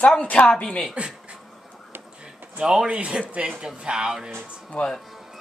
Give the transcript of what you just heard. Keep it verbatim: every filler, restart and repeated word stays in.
Don't copy me! Don't even think about it. What?